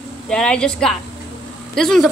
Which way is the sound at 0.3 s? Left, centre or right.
Centre.